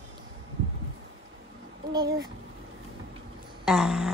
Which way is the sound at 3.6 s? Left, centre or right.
Centre.